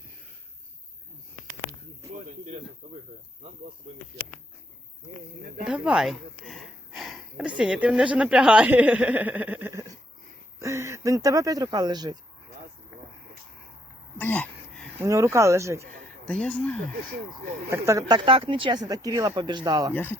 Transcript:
Интересно, кто выиграет. У нас была с тобой ничья. Давай. Арсеній, ти мене вже напрягаєш. Ну, у тебе опять рука лежить. Бля. У нього рука лежить. Да я знаю. Так, нечесно, так Кирила побіждала. Я хочу.